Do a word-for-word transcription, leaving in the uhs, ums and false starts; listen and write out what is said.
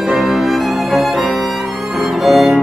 (no speech)